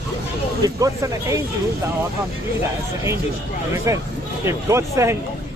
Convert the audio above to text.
If God sent an angel, like, oh, I can't do that, it's an angel. You make sense? If God sent